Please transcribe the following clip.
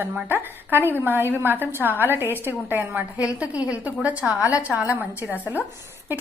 అనమాట. కానీ ఇవి మాత్రం చాలా టేస్టీగా ఉంటాయి అనమాట. హెల్త్ కూడా చాలా చాలా మంచిది అసలు.